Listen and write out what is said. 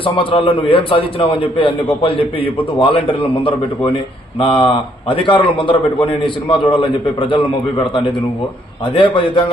సంవత్సరాల్లో నువ్వు ఏం సాధించినావు అని చెప్పి అన్ని గొప్పలు చెప్పి ఈ పొద్దు వాలంటీర్లను ముందర పెట్టుకొని, నా అధికారులను ముందర పెట్టుకొని నీ సినిమా చూడాలని చెప్పి ప్రజలను మభ్య పెడతానేది నువ్వు. అదే విధంగా.